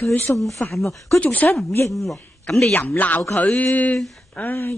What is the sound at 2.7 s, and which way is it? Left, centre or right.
Speech, left.